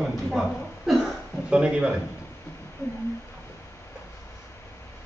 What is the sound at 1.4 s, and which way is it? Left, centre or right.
Speech, centre.